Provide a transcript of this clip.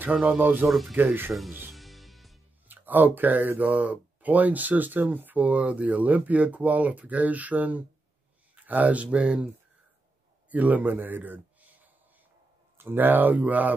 Turn on those notifications. Okay, the point system for the Olympia qualification has been eliminated. Now you have